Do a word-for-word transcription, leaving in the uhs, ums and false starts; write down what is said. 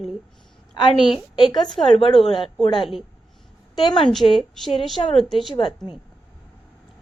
आणि एकच खळबळ उडाली, ते म्हणजे शिरीषच्या मृत्यूची बातमी.